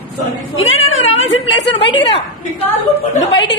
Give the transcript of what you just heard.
ఇదేనా నువ్వు రావాల్సిన ప్లేస్? నువ్వు బయటికి రా, నువ్వు బయటికి.